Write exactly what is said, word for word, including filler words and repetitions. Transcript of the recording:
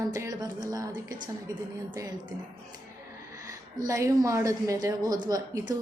ಅಂತ ಹೇಳ್ಬಾರ್ದಲ್ಲ, ಅದಕ್ಕೆ ಚೆನ್ನಾಗಿದ್ದೀನಿ ಅಂತ ಹೇಳ್ತೀನಿ. ಲೈವ್ ಮಾಡಿದ್ಮೇಲೆ ಹೋದ್ವ ಇದು.